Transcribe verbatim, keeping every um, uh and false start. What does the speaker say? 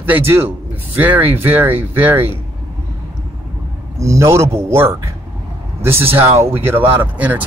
They do very, very, very notable work. This is how we get a lot of entertainment.